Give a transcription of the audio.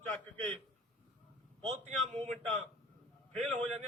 چک کے بہتیاں موومنٹاں فیل ہو جاندیاں۔